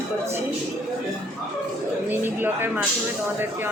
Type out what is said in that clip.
করছি। মিনি ব্লগের মাধ্যমে তোমাদেরকে।